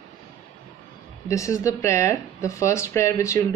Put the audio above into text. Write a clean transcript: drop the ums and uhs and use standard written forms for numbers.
This is the prayer, the first prayer which you'll